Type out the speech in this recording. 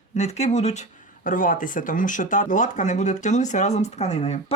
Нитки будуть рватися, тому що та латка не буде тягнутися разом з тканиною.